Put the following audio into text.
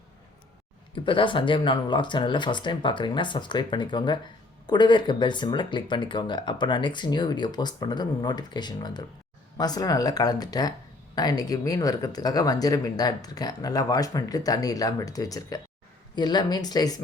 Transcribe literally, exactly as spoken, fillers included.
இப்போ தான் சஞ்சய் நானும் விலாக் சேனலில் ஃபஸ்ட் டைம் பார்க்குறீங்கன்னா சப்ஸ்கிரைப் பண்ணிக்கோங்க. கூடவே இருக்க பெல் சிம்பலை கிளிக் பண்ணிக்கோங்க. அப்போ நான் next new video post பண்ணது உங்களுக்கு நோட்டிஃபிகேஷன் வந்துடும். மசாலா நல்லா கலந்துட்டேன். நான் இன்றைக்கி மீன் வறுக்கிறதுக்காக வஞ்சர மீன் தான் எடுத்திருக்கேன். நல்லா வாஷ் பண்ணிவிட்டு தண்ணி இல்லாமல் எடுத்து வச்சுருக்கேன். எல்லா மீன் ஸ்லைஸ்.